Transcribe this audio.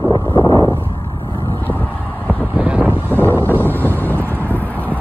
Ayan.